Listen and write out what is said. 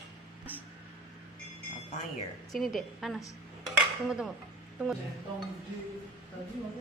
Fire. Sini, Dek, panas. Tunggu, tunggu. Tunggu.